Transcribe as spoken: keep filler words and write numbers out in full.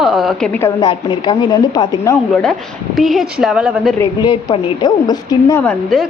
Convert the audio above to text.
Chemical வந்து add பண்ணியிருக்காங்க. இது வந்து பார்த்திங்கன்னா உங்களோட பிஹெச் லெவலை வந்து ரெகுலேட் பண்ணிவிட்டு உங்கள் ஸ்கின்னை வந்து.